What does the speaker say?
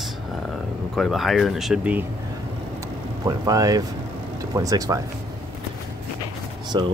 Quite a bit higher than it should be, 0.5 to 0.65. So